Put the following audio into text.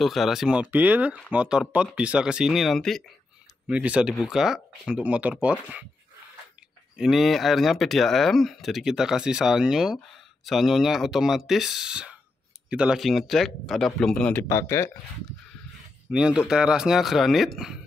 Itu garasi mobil, motor pot bisa ke sini nanti. Ini bisa dibuka untuk motor pot. Ini airnya PDAM, jadi kita kasih sanyo. Sanyonya otomatis. Kita lagi ngecek karena belum pernah dipakai. Ini untuk terasnya granit.